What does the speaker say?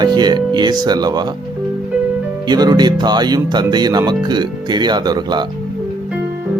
ஆகிய இயேசு அல்லவா? இவருடைய தாயும் தந்தையும் நமக்கு தெரியாதவர்களா?